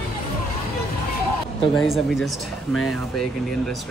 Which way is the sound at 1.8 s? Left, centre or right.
Centre.